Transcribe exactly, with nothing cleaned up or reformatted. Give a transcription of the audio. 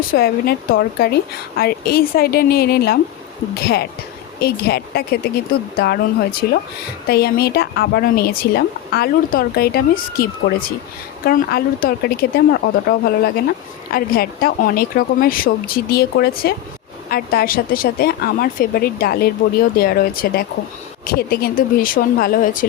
সয়াবিনের তরকারি, আর এই সাইডে নিয়ে নিলাম ঘ্যাট। এই ঘ্যাটটা খেতে কিন্তু দারুণ হয়েছিল, তাই আমি এটা আবারও নিয়েছিলাম। আলুর তরকারিটা আমি স্কিপ করেছি, কারণ আলুর তরকারি খেতে আমার অতটাও ভালো লাগে না। আর ঘ্যাটটা অনেক রকমের সবজি দিয়ে করেছে, আর তার সাথে সাথে আমার ফেভারিট ডালের বড়িও দেওয়া রয়েছে। দেখো, খেতে কিন্তু ভীষণ ভালো হয়েছিল।